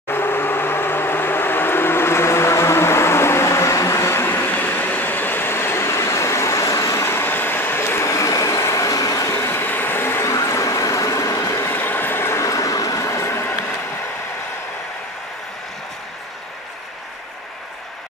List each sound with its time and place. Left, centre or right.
0.1 s vehicle: left
7.1 s vehicle: left
8.1 s train: left
9.3 s vehicle: left
10.2 s vehicle: left
11.7 s vehicle: left
12.4 s a sound: left